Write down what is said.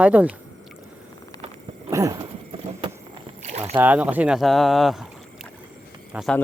Idol. Nasa ano kasi, nasa ano.